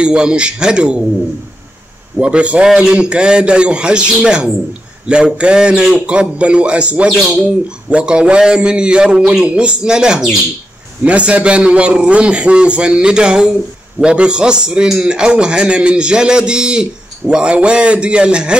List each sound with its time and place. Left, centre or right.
0.0 s a man's voice: centre
2.1 s a man's voice: centre